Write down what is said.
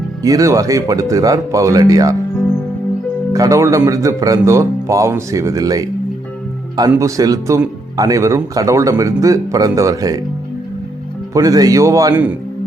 இரு வகைப்படுத்துகிறார் பவுலடியார். கடவுளிடமிருந்து பிறந்தோர் பாவம் செய்வதில்லை. அன்பு செலுத்தும் அனைவரும் கடவுளிடமிருந்து பிறந்தவர்கள். புனித யோவானின்